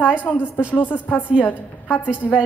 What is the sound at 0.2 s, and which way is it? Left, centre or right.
A woman's voice, left.